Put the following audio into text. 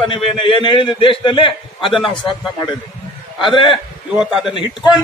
ನೀವೇನು ಏನ್ ಹೇಳಿದ್ರಿ ದೇಶದಲ್ಲಿ ಅದನ್ನ ನಾವು ಸ್ವಾಗತ ಮಾಡಿದ್ವಿ. ಆದ್ರೆ ಇವತ್ತು ಅದನ್ನ ಇಟ್ಕೊಂಡು.